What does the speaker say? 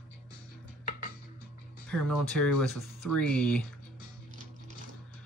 Paramilitary with a 3.